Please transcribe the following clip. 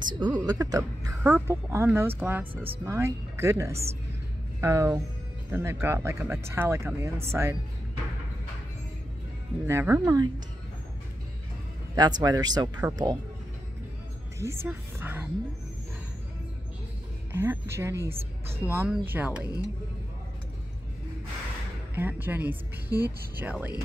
Ooh, look at the purple on those glasses. My goodness. Oh, then they've got like a metallic on the inside. Never mind. That's why they're so purple. These are fun. Aunt Jenny's plum jelly. Aunt Jenny's peach jelly.